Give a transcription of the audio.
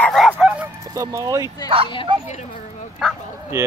What's up, Molly? That's it. We have to get him a remote control car.